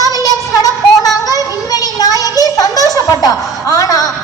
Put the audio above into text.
Williams madam போனாங்க, விண்வெளி நாயகி, சந்தோஷப்பட்டோம். ஆனா